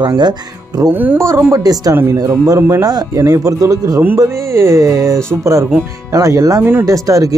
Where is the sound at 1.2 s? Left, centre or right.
Right.